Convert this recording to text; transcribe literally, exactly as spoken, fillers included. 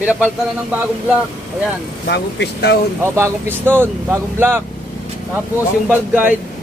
Pinapalitan na ng bagong block. Ayan. Bagong piston. Oh, bagong piston, bagong block. Tapos yung valve guide.